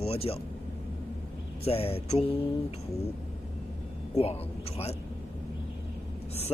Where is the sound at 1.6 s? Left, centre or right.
Left.